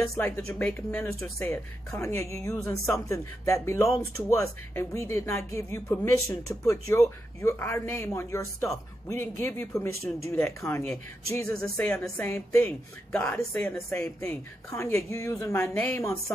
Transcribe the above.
Just like the Jamaican minister said, Kanye, you're using something that belongs to us, and we did not give you permission to put our name on your stuff. We didn't give you permission to do that, Kanye. Jesus is saying the same thing. God is saying the same thing. Kanye, you're using my name on something.